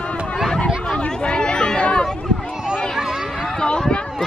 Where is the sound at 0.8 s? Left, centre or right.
Left.